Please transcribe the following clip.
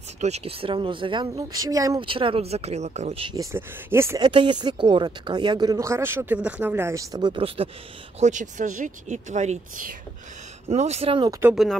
Цветочки все равно завянут. Ну, в общем, я ему вчера рот закрыла, короче, если коротко. Я говорю, ну хорошо, ты вдохновляешь, с тобой просто хочется жить и творить. Но все равно, кто бы нам